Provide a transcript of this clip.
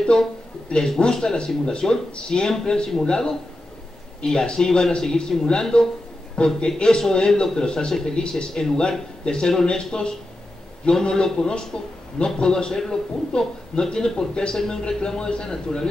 Les gusta la simulación, siempre han simulado y así van a seguir simulando, porque eso es lo que los hace felices. En lugar de ser honestos, yo no lo conozco, no puedo hacerlo, punto. No tiene por qué hacerme un reclamo de esa naturaleza.